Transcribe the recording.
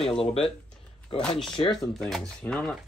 A little bit. Go ahead and share some things. You know, I'm not.